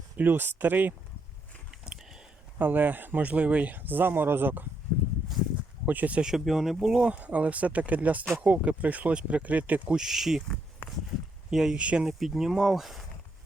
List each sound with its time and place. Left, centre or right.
0.2 s speech: right
1.7 s a sound: centre
2.6 s speech: right
5.8 s speech: centre
9.9 s speech: centre
11.5 s speech: centre
11.8 s speech: centre
12.0 s speech: centre